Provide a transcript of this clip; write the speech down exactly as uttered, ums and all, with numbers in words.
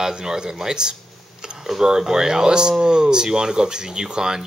Uh, the Northern Lights, Aurora Borealis. Oh. So you want to go up to the Yukon.